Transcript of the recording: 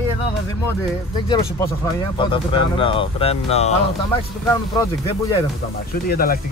Εδώ θα θυμούνται, δεν ξέρω σε πόσα χρόνια, πότε θα το κάνουμε. Φρένο, φρένο. Αλλά το αμάξι το κάνουμε project, δεν πουλιέται αυτό το αμάξι, ούτε για ανταλλακτικά.